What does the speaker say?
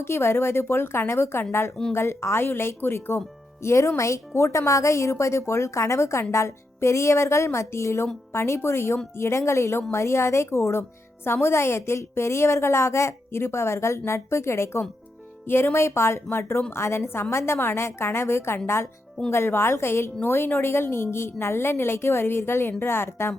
வருவது போல் கனவு கண்டால் உங்கள் ஆயுளை குறிக்கும். எருமை கூட்டமாக இருப்பது போல் கனவு கண்டால் பெரியவர்கள் மத்தியிலும் பணிபுரியும் இடங்களிலும் மரியாதை கூடும். சமுதாயத்தில் பெரியவர்களாக இருப்பவர்கள் நட்பு கிடைக்கும். எருமை பால் மற்றும் அதன் சம்பந்தமான கனவு கண்டால் உங்கள் வாழ்க்கையில் நோய் நொடிகள் நீங்கி நல்ல நிலைக்கு வருவீர்கள் என்று அர்த்தம்.